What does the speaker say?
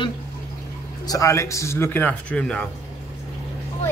So Alex is looking after him now.